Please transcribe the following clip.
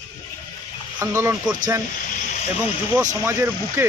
আন্দোলন করছেন এবং যুব সমাজের বুকে।